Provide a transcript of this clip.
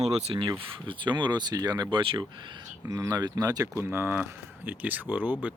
Році, ні в цьому році я не бачив навіть натяку на якісь хвороби.